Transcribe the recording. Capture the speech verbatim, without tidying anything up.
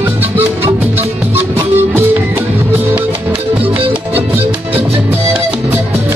(no speech)